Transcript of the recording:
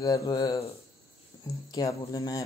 अगर क्या बोले मैं।